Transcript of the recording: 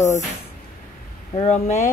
Romeo.